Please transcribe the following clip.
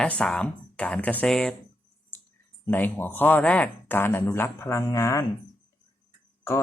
และ 3. การเกษตร ในหัวข้อแรกการอนุรักษ์พลังงาน ก็